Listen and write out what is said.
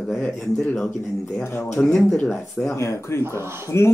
연대를 나오긴 했는데요. 대학원. 경영대를 나왔어요. 예, 그러니까요.